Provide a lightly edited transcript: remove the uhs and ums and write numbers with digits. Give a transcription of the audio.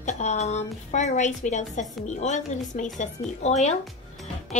Fried rice without sesame oil. So this is my sesame oil.